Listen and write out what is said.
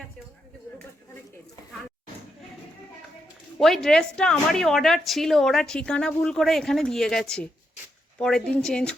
ওই ড্রেসটা আমারই অর্ডার ছিল, ওরা ঠিকানা ভুল করে এখানে দিয়ে গেছে, পরের দিন চেঞ্জ।